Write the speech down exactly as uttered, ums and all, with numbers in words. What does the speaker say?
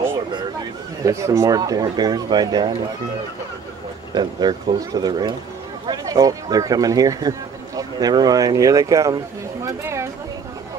There's some more bears by Dad up here. That they're close to the rail. Oh, they're coming here. Never mind. Here they come. There's more bears.